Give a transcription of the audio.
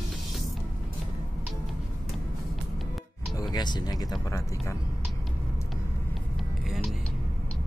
Oke guys, ini yang kita perhatikan. Ini.